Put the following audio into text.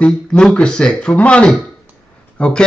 Lukasik for money. Okay?